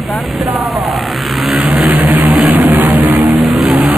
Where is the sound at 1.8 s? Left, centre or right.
Right.